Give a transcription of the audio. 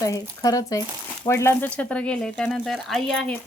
आहे, खरंच आहे. वडिलांचं छत्र गेले, त्यानंतर आई आहे.